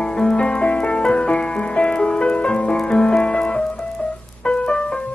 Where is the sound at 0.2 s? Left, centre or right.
Left.